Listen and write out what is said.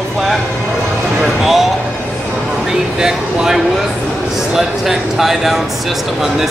Flat. They're all marine deck plywood, SledTech tie-down system on this